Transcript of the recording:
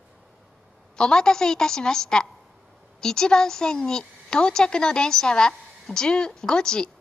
お待たせいたしました。1番線に到着の電車は15時。